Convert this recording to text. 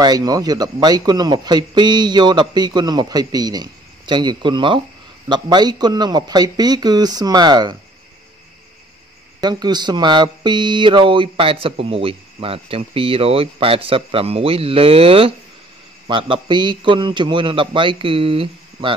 វែងមកយក13គុណនឹង22យក12គុណនឹង22នេះអញ្ចឹងយើងគុណមក13គុណនឹង22គឺស្មើអញ្ចឹងគឺស្មើ286បាទអញ្ចឹង286លើបាទ12គុណជាមួយនឹង13គឺបាទ។